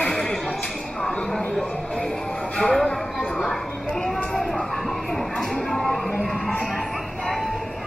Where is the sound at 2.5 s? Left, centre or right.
Centre.